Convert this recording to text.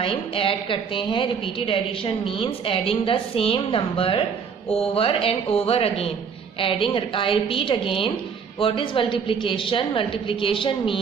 Add करते हैं। Repeated addition means adding the same number over and over again. Adding, I repeat again, what is multiplication? Multiplication means